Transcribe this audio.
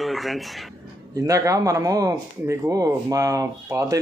friends, ఇందాక మనము మీకు మా పాత